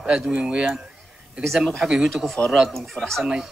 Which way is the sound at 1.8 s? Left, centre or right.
Centre.